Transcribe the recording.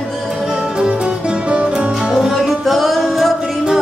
Uma guitarra.